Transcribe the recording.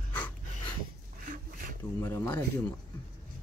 Tuh marah-marah dia, Mak.